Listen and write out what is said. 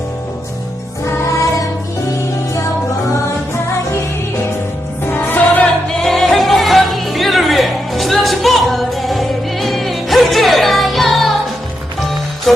사람이 영원하길 두 사람의 행복한 미래를 위해 신랑 신부 행진!